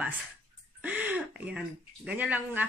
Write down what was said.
Ayan. Ganyan lang ang